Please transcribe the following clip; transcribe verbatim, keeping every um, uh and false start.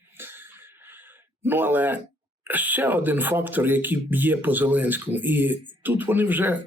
Ну, але ще один фактор, який б'є по Зеленському, і тут вони вже.